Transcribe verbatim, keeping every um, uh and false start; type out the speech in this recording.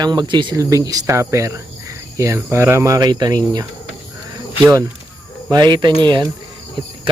Ang magsisilbing stopper. Yan, para makita ninyo. Yun. Makita nyo yan.